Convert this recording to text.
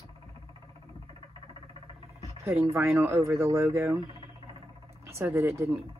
Putting vinyl over the logo so that it didn't